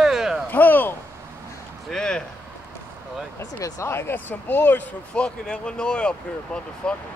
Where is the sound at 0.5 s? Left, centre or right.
Left.